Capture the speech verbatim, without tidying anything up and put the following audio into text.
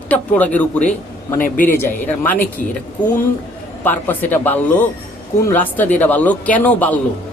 প্রোডাক্টের উপরে মানে বেড়ে যায়। এটার মানে কি? এটা কোন পারপাস এটা বাড়লো, কোন রাস্তা দিয়ে এটা বাড়লো, কেন বাড়লো?